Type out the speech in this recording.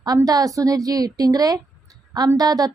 आमदार सुनीलजी टिंगरे, आमदार.